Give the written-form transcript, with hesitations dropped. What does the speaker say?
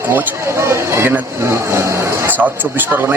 Coach. এখানে south 24 Pargana.